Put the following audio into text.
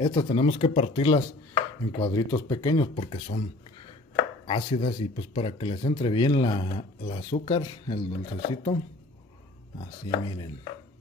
Estas tenemos que partirlas en cuadritos pequeños porque son ácidas y pues para que les entre bien la azúcar, el dulcecito. Así miren.